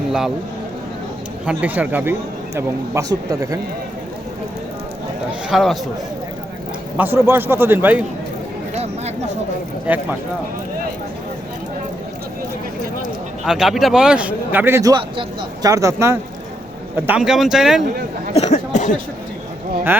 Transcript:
লাল হাড্ডিসার গাবি এবং বাছুরটা দেখেন, একটা ষাঁড় বাছুর। বাছুরের বয়স কতদিন ভাই? এক মাস না? আর গাবিটার বয়স? গাবিটাকে জোয়া চার দাঁত না? দাম কেমন চাইলেন? হ্যাঁ।